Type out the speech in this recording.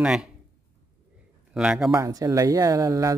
Này là các bạn sẽ lấy.